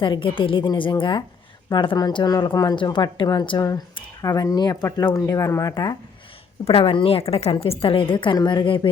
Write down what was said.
సరిగ్గా తెలియదు నిజంగా. మడత మంచం, నులక మంచం, పట్టి మంచం అవన్నీ అప్పట్లో ఉండేవన్నమాట. ఇప్పుడు అవన్నీ ఎక్కడ కనిపిస్తలేదు, కనుమరుగైపోయి.